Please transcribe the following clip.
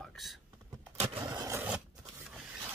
Box.